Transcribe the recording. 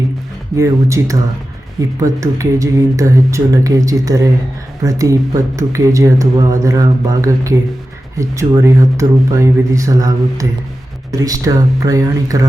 ಗೆ ಉಚಿತ. 20 ಕೆಜಿಗಿಂತ ಹೆಚ್ಚು ಲಗೇಜ್ ಇದ್ದರೆ ಪ್ರತಿ 20 ಕೆಜಿ ಅಥವಾ ಅದರ ಭಾಗಕ್ಕೆ ಹೆಚ್ಚುವರಿ ₹10 ವಿಧಿಸಲಾಗುತ್ತೆ. ಗರಿಷ್ಠ ಪ್ರಯಾಣಿಕರ.